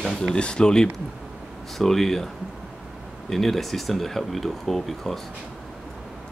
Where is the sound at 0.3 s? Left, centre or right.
Centre.